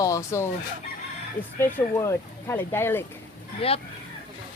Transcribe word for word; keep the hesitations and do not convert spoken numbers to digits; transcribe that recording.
So it's special word, kind of dialect. Yep.